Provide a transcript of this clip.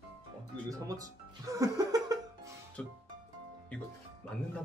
이거 사모치. 저 이거 맞는단.